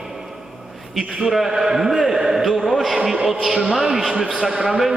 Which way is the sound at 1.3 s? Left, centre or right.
Centre.